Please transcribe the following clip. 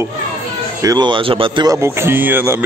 Eloá já bateu a boquinha na